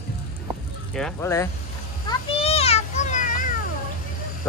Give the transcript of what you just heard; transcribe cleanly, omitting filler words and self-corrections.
Ya. Boleh. Papi, aku mau.